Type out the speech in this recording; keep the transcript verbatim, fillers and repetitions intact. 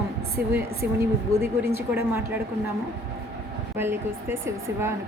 శివు శివుని విభూది గురించి కూడా మాట్లాడుకున్నాము. పల్లికి వస్తే శివ శివ.